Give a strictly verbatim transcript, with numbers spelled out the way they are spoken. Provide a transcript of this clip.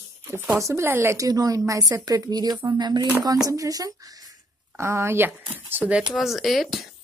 If possible, I'll let you know in my separate video for memory and concentration. Uh, yeah, so that was it.